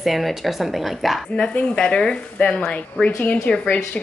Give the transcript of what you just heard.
Sandwich or something like that. Nothing better than like reaching into your fridge to